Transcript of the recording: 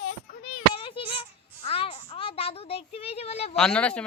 এক্ষুনি বেড়েছিলে আর আমার দাদু দেখতে পেয়েছে বলে।